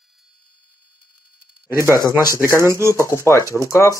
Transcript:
Ребята, значит, рекомендую покупать рукав.